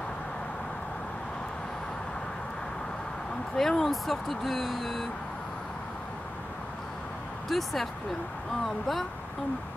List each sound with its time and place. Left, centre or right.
3.5 s speech: centre
7.4 s speech: centre